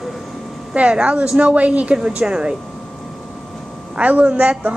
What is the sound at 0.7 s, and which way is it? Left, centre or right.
A man's voice, right.